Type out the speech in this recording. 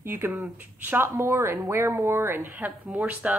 You can shop more and wear more and have more stuff.